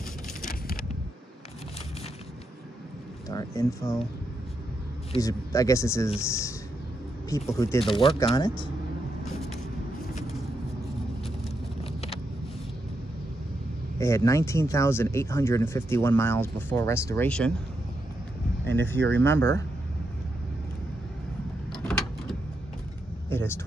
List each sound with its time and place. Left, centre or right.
0.5 s a sound: left
3.3 s speech: centre
5.1 s speech: centre
11.8 s vehicle: left
13.9 s speech: centre
18.7 s speech: centre
18.9 s speech: right
19.2 s speech: centre
21.8 s a sound: centre